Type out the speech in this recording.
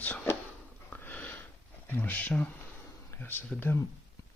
Așa, ia să vedem.